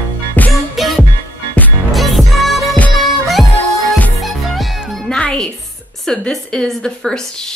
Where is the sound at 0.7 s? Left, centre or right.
Centre.